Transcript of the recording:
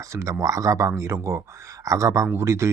맞습니다. 뭐 아가방 이런 거, 아가방 우리들.